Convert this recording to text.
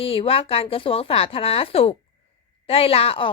ว่าการกระทรวงสาธารณสุข ได้ลาออก